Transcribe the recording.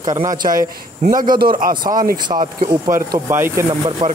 करना चाहे नगद और आसान अक़सात के ऊपर तो बाई के नंबर पर।